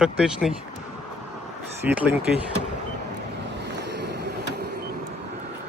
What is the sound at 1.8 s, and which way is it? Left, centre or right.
Speech, centre.